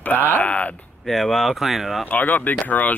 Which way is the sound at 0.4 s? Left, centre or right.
Left.